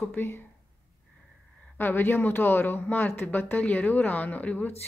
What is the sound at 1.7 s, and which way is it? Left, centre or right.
A woman's voice, left.